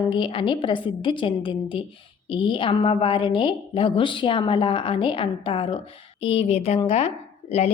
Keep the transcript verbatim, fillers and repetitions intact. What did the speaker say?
అని ప్రసిద్ధి చెందింది. ఈ అమ్మవారిని లఘుశ్యామల అని అంటారు. ఈ విధంగా లలిత.